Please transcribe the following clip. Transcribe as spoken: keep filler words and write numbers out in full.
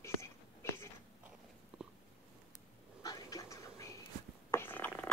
Is it? Is it?